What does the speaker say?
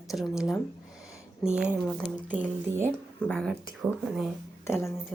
নিলাম, নিয়ে এর মধ্যে আমি তেল দিয়ে বাগার দিব, মানে তেলানি।